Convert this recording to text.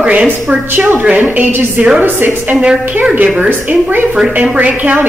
Programs for children ages 0 to 6 and their caregivers in Branford and Brant County.